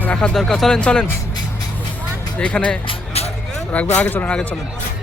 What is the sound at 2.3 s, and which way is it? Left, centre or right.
Speech, centre.